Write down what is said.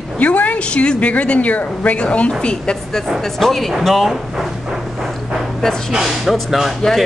You're wearing shoes bigger than your regular own feet. That's cheating. No. That's cheating. No, it's not. Yeah, Okay.